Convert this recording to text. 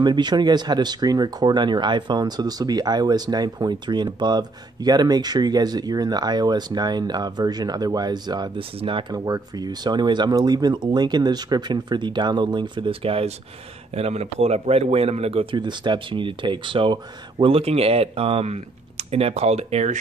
I'm going to be showing you guys how to screen record on your iPhone. So this will be iOS 9.3 and above. You got to make sure you guys that you're in the iOS 9 version, otherwise this is not going to work for you. So anyways, I'm going to leave a link in the description for the download link for this, guys. And I'm going to pull it up right away, and I'm going to go through the steps you need to take. So we're looking at an app called